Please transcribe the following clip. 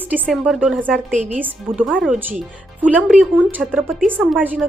डिसेंबर 2023 बुधवार रोजी फुलंब्रीहून छत्रपती संभाजीनगर.